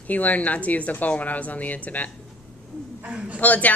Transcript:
He learned not to use the phone when I was on the internet. Pull it down.